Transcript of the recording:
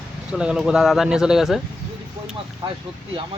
চলে গেল, গোদা দাদা নিয়ে চলে গেছে। যদি কই মাছ খায় সত্যি আমার।